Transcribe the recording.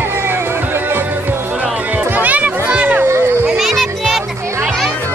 Bravo.